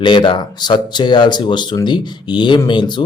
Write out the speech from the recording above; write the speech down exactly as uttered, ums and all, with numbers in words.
లేదా సెర్చ్ చేయాల్సి వస్తుంది ఏ మెయిల్స్.